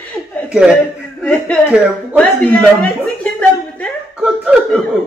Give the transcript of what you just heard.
Ke pourquoi tiki ndambo? Tiki ndambo te. Koto.